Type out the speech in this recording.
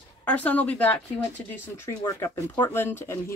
Our son will be back. He went to do some tree work up in Portland, and he